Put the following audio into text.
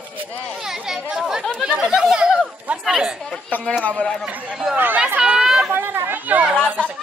Peteng ngene kamera.